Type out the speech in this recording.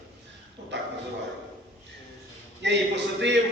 Ну, так називаю. Я її посадив.